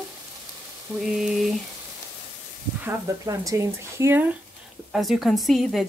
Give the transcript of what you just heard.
We have the plantains here. As you can see, they're